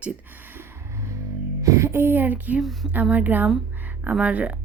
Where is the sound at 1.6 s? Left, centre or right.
Right.